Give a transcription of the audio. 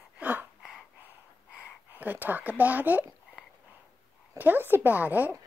Gonna talk about it? Tell us about it.